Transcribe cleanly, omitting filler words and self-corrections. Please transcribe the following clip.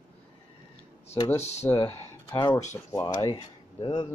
So this power supply does